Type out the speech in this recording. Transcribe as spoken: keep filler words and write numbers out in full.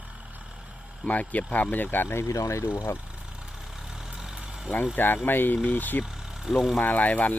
มาเก็บภาพบรรยากาศให้พี่น้องได้ดูครับ หลังจากไม่มีคลิปลงมาหลายวัน